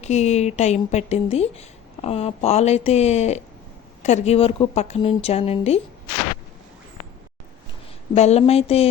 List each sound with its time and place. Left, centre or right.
0.0 s speech: left
8.1 s speech: left